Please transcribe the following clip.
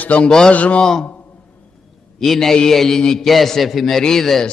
Στον κόσμο είναι οι ελληνικές εφημερίδες.